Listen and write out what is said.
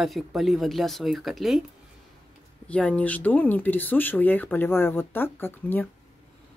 График полива для своих каттлей. Я не жду, не пересушиваю, я их поливаю вот так, как мне.